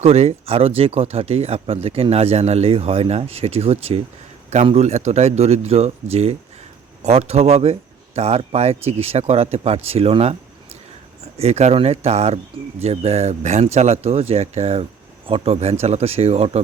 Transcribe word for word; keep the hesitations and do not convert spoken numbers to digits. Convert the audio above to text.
করে আরও যে কথাটি আপনাদেরকে না জানালেই হয় না, সেটি হচ্ছে কামরুল এতটাই দরিদ্র যে অর্থভাবে তার পায়ের চিকিৎসা করাতে পারছিল না। এ কারণে তার যে ভ্যান চালাতো, যে একটা অটো ভ্যান চালাতো, সেই অটো।